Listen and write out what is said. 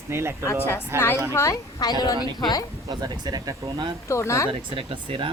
Snail একটা হলো আচ্ছা, স্নাইল হয়, হাইলোরনিক হয়, কসআরএক্সের একটা টোনার, টোনার। কসআরএক্সের একটা সেরাম।